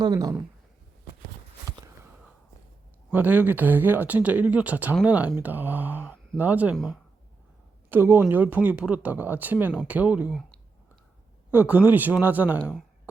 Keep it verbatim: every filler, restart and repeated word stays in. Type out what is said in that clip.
나는. 근데 여기 되게 아, 진짜 일교차 장난 아닙니다. 와, 낮에 막 뜨거운 열풍이 불었다가 아침에는 겨울이고. 그러니까 그늘이 시원하잖아요.